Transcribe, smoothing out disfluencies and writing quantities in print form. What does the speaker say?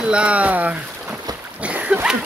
La.